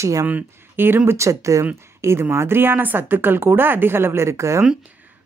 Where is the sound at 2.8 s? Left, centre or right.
Right.